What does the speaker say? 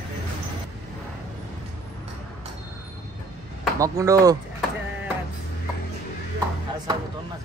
मकुन्डो।